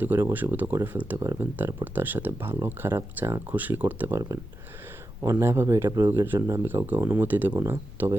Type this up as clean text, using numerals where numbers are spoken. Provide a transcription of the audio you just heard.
করে বশীভূত করে ফেলতে পারবেন। তারপর তার সাথে ভালো খারাপ যা খুশি করতে পারবেন। অন্যায়ভাবে এটা প্রয়োগের জন্য আমি কাউকে অনুমতি দেব না, তবে।